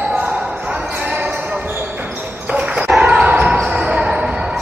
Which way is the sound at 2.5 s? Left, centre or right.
Centre.